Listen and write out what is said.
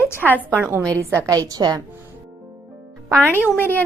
છાશ પણ ઉમેરી શકાય છે. પાણી ઉમેર્યા.